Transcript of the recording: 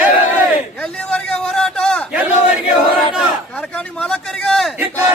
ಎಲ್ಲಿವರೆಗೆ ಹೋರಾಟ? ಕಾರ್ಖಾನೆ ಮಾಲಕರಿಗೆ.